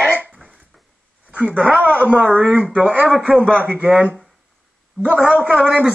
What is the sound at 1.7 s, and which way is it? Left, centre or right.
Speech, left.